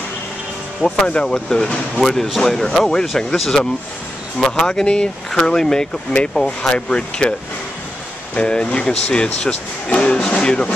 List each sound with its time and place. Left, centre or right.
1.0 s speech: centre
6.7 s speech: left
8.4 s speech: left
10.2 s a sound: centre